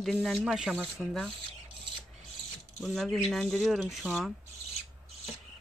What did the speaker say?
Dinlenme aşamasında. Bunları dinlendiriyorum şu an.